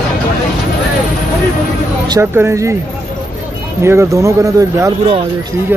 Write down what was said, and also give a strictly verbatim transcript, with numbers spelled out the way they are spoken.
Check करें जी, ये अगर दोनों करें तो एक बैल पूरा आ जाए, ठीक है।